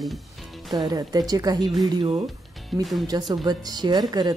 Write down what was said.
तर त्याचे काही व्हिडिओ मी तुमच्यासोबत शेअर करत.